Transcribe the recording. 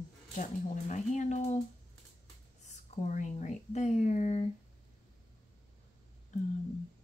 Gently holding my handle, scoring right there.